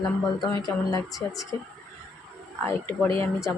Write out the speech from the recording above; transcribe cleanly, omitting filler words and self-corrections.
বলতো আমার কেমন লাগছে আজকে। আর একটু পরেই আমি যাব।